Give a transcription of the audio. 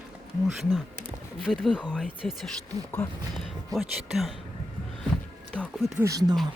Можна, видвигається ця штука. Бачите, так, видвижна.